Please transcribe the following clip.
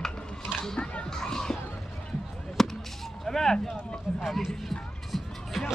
Ömer.